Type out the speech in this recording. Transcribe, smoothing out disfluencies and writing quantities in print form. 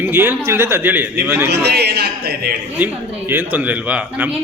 ನಿಮ್ಗೆ ಏನು ತಿಳಿದೈತೆ ಅದು ಹೇಳಿ. ನೀವೇನು ತೊಂದರೆ ಏನಾಗ್ತಾ ಇದೆ ಹೇಳಿ. ನಿಮ್ ಏನು ತೊಂದರೆ ಇಲ್ವಾ? ನಮ್ಮ.